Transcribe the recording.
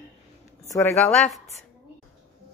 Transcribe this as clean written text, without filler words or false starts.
That's what I got left.